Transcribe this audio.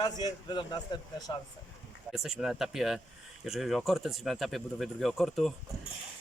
Okazję, będą następne szanse. Jesteśmy na etapie, jeżeli chodzi o korty, jesteśmy na etapie budowy drugiego kortu.